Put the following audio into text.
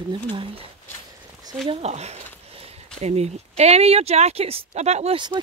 Never mind. So yeah. Emmy, your jacket's a bit loose, look.